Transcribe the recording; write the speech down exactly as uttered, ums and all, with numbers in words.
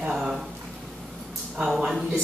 Uh, uh, Juanita.